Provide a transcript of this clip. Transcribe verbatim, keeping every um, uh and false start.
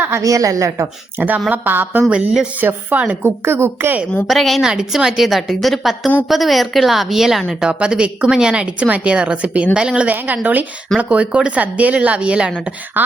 അവിയലല്ല കേട്ടോ, അത് നമ്മളെ പാപ്പൻ വലിയ ഷെഫാണ്, കുക്ക് കുക്കേ മൂപ്പരെ കയ്യിൽ നിന്ന് അടിച്ചു മാറ്റിയതാട്ടോ. ഇതൊരു പത്ത് മുപ്പത് പേർക്കുള്ള അവിയലാണ് കേട്ടോ. അപ്പൊ അത് വെക്കുമ്പോൾ ഞാൻ അടിച്ചു മാറ്റിയതാ റെസിപ്പി. എന്തായാലും നിങ്ങൾ വേഗം കണ്ടോളി, നമ്മളെ കോഴിക്കോട് സദ്യയിലുള്ള അവിയലാണ് കേട്ടോ.